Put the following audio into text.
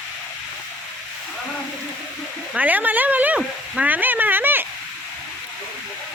มาแล้วมาแล้วมาแล้วมาหาแม่มาหาแม่